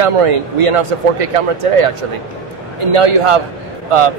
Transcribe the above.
Camera, we announced a 4K camera today, actually. And now you have